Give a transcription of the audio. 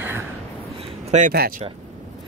Cleopatra.